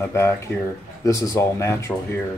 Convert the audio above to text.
The back here, this is all natural here.